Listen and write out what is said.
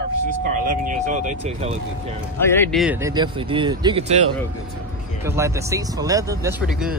This car 11 years old, they took hella good care of it. Oh yeah, they did. They definitely did. You could tell. Real good care. Cause like the seats for leather, that's pretty good.